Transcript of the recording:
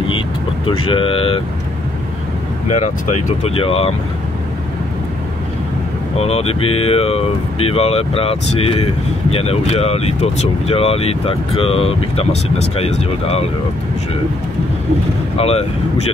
Protože nerad tady toto dělám. Ono, kdyby v bývalé práci mě neudělali to, co udělali, tak bych tam asi dneska jezdil dál, jo, takže... Ale už je